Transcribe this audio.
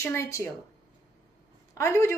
Тело. А люди